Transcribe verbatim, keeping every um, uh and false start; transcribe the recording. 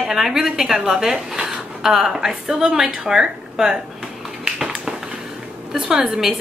And I really think I love it. Uh, I still love my Tarte, but this one is amazing.